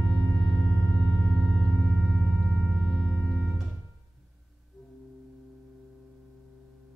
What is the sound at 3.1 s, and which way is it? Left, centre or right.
Music, left.